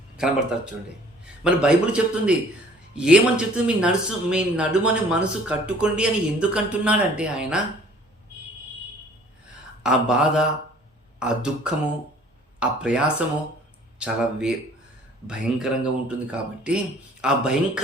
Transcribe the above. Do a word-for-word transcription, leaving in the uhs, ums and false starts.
కనబడతారు చూడండి. మన బైబిల్ చెప్తుంది, ఏమని చెప్తుంది? మీ నడుసు మీ నడుమని మనసు కట్టుకోండి అని ఎందుకంటున్నాడంటే ఆయన ఆ బాధ, ఆ దుఃఖము, ఆ ప్రయాసము చాలా వే భయంకరంగా ఉంటుంది కాబట్టి ఆ భయంకర.